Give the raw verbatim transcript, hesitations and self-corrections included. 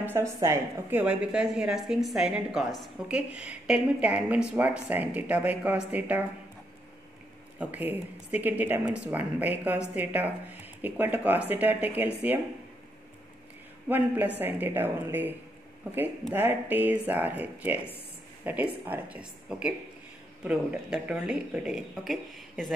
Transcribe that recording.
Of sine. Okay, why? Because here asking sine and cos. Okay, tell me tan means what? Sin theta by cos theta. Okay, secant theta means one by cos theta equal to cos theta, take L C M, one plus sin theta only. Okay, that is R H S. That is R H S. Okay, proved. That only we doing. Okay, is.